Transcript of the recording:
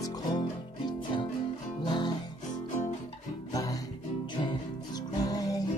It's called Retell Lies by Transcribe.